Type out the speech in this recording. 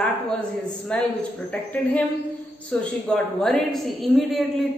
That was his smell which protected him. So she got worried. She immediately